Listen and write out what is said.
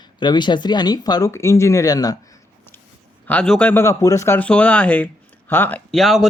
रवी शास्त्री आणि फारुख इंजिनियर यांना. हा जो काही बघा पुरस्कार सोहळा आहे, हा या अगोदर.